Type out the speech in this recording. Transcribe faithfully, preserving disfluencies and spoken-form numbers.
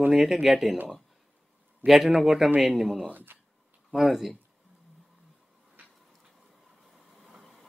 ගුණයට ගැටෙනවා. ගැටෙනකොටම එන්නේ මොනවද? මනසින්.